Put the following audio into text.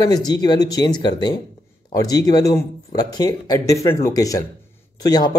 हम इस जी की वैल्यू चेंज कर दें और जी की वैल्यू हम रखें at different location, तो यहाँ पर।